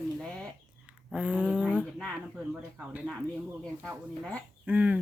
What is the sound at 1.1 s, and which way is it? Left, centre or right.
Speech, right.